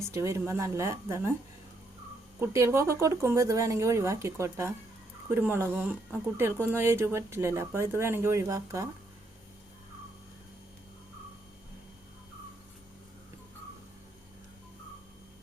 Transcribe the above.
വരുമ്പോൾ നല്ല ഇതാണ്. കുട്ടികൾക്കൊക്കെ കൊടുക്കുമ്പോൾ ഇത് വേണമെങ്കിൽ ഒഴിവാക്കിക്കോട്ടെ. കുരുമുളകും കുട്ടികൾക്കൊന്നും എരിവ് പറ്റില്ലല്ലോ, അപ്പോൾ ഇത് വേണമെങ്കിൽ ഒഴിവാക്കാം.